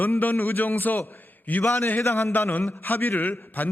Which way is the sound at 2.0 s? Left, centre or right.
Left.